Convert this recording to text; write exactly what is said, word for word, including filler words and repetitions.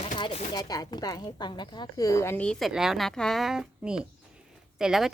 นะคะเดี๋ยวคุณยายจะอธิบายให้ฟังนะคะ คืออันนี้เสร็จแล้วนะคะ นี่ เสร็จแล้วก็